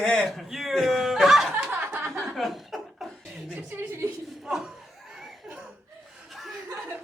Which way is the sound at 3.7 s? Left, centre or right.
Right.